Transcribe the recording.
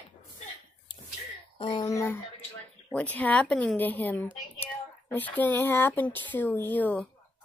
What's happening to him? What's gonna happen to you?